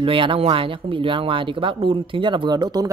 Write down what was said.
Lòe ra ngoài nhá, không bị lòe ra ngoài thì các bác đun thứ nhất là vừa đỡ tốn.